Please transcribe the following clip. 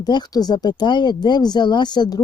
Дехто запитає, де взялася